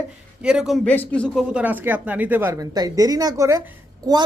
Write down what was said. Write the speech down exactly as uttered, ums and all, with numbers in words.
এরকম বেশ কিছু কবুতর আজকে আপনারা নিতে পারবেন। তাই দেরি না করে।